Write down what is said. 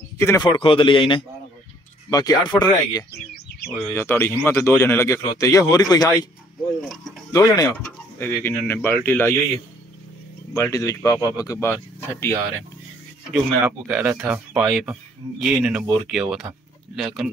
कितने फुट खोद लिया इन्हें? बाकी 8 फुट रह गया। ओए यार, ਤੁਹਾਡੀ ਹਿੰਮਤ, ਦੋ ਜਣੇ ਲੱਗੇ ਖਲੋਤੇ। ਇਹ ਹੋਰ ਹੀ ਕੋਈ ਆਈ? ਦੋ ਜਣੇ ਹੋ। ये भी इन्होंने बाल्टी लाई हुई है, बाल्टी ਦੇ ਵਿੱਚ ਪਾ ਪਾ ਪਾ ਕੇ ਬਾਹਰ ਸੱਟੀ आ रहे हैं। जो मैं आपको कह रहा था पाइप, ये इन्होंने बोर किया हुआ था, लेकिन।